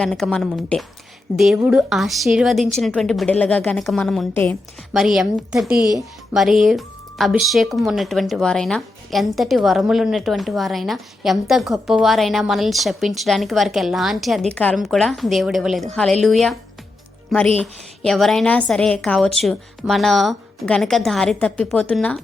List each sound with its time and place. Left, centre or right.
0.0 s speech: centre
5.8 s speech: centre
6.3 s speech: centre
17.6 s speech: centre